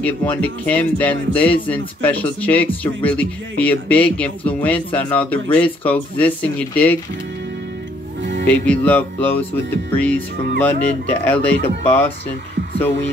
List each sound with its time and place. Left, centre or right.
0.0 s speech: centre
8.2 s music: right
8.5 s speech: centre